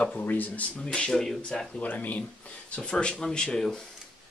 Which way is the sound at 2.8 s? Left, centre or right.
Centre.